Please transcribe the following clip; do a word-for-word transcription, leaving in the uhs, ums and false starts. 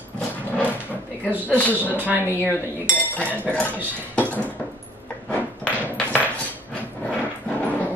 Because this is the time of year that you get cranberries.